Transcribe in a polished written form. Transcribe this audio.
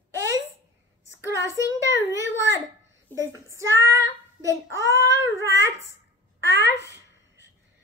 Is crossing the river. The star, then all rats are.